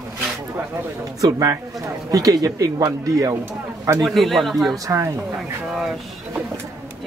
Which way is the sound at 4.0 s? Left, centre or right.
Centre.